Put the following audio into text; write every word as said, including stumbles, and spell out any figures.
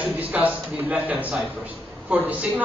Should discuss the left-hand side first. For the signal.